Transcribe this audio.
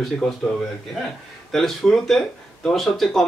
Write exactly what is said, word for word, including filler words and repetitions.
বেশি কষ্ট হবে আর কি। হ্যাঁ, তাহলে শুরুতে তোমার সবচেয়ে কম।